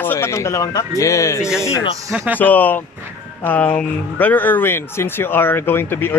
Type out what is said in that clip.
Pasok ba tong dalawang to? Yes. So, Brother Erwin, since you are going to be